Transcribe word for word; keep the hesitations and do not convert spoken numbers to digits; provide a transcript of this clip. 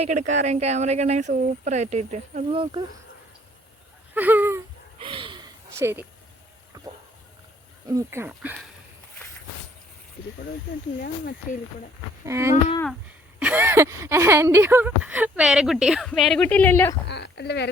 എടുക്കാൻ അറിയാം. ക്യാമറയൊക്കെ ഉണ്ടെങ്കിൽ സൂപ്പറായിട്ട് കിട്ടും. അത് നോക്ക്. ശരി, അപ്പോൾ നീക്കണം. ഇതിൽ കൂടെ വിട്ടിട്ടില്ല, മറ്റേ കൂടെ. ആൻറ്റിയോ വേറെ കുട്ടിയോ? വേറെ കുട്ടിയില്ലല്ലോ. അല്ല, വേറെ.